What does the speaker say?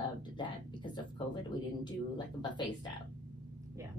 Loved that because of COVID, we didn't do like a buffet style. Yeah.